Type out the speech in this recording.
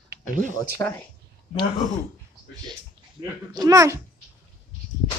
I will. I'll try. No. Okay. No. Come on.